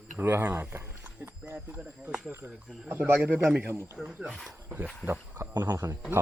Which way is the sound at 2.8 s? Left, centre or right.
Right.